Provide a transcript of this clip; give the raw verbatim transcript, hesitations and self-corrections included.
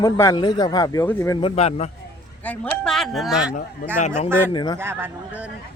หมดบ้านเลยเจ้าภาพเดียวก็สิเป็นหมดบ้านเนาะ ไก่หมดบ้านนั่นล่ะ หมดบ้านเนาะหมดบ้านหนองเดินนี่เนาะ จ้าบ้านหนองเดิน